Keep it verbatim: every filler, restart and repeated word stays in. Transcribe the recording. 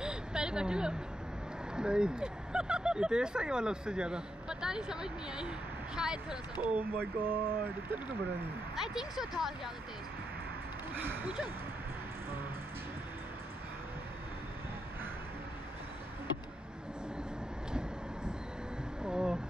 पहले बैठे हुए। नहीं, ये तेज था ये वाला उससे ज़्यादा? पता नहीं, समझ नहीं आई, शायद थोड़ा सा। Oh my God, इतना तो बड़ा नहीं। I think so था ज़्यादा तेज। पूछो। हाँ। ओह।